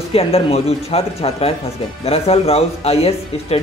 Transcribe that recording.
उसके अंदर मौजूद छात्र छात्राएं फंस गए। दरअसल राउस IS study